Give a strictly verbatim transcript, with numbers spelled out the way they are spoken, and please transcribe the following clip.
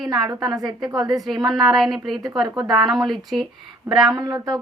నాడు తన శక్తి కొలది శ్రీమన్నారాయణుని ప్రీతి కొరకు దానములిచ్చి బ్రాహ్మణులతో.